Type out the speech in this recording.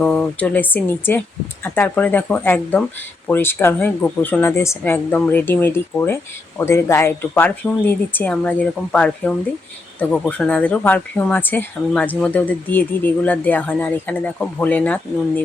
তো চলে এসেছি নিচে। আর তারপরে দেখো একদম পরিষ্কার হয়ে গোপুসোনাদের একদম রেডিমেডি করে ওদের গায়ে একটু পারফিউম দিয়ে দিচ্ছি। আমরা যেরকম পারফিউম দিই, তো গোপুসোনাদেরও পারফিউম আছে, আমি মাঝে মধ্যে ওদের দিয়ে দিই, রেগুলার দেওয়া হয় না। আর এখানে দেখো ভোলেনাথ নন্দী।